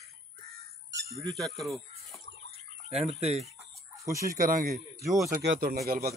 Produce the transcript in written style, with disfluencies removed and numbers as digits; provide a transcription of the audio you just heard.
Video check کرو and تے، کوشش کراں گے جو ہو سکیا تہاڈے نال گل بات۔